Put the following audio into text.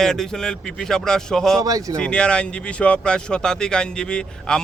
Additional পিপি সাহেবরা সহ senior আইনজীবী সহ প্রায় শতাধিক আইনজীবী।